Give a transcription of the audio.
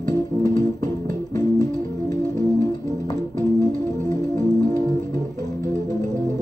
(no speech)